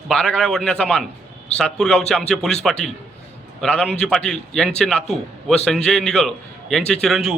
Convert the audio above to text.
12 गाड्या ओढण्याचा मान सातपूर गावचे आमचे पोलीस पाटील राधारामजी पाटील यांचे नातू व संजय निगळ यांचे चिरंजीव.